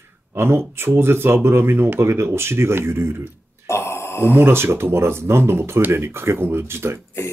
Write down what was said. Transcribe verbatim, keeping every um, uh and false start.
あの超絶脂身のおかげでお尻がゆるゆる。あお漏らしが止まらず何度もトイレに駆け込む事態。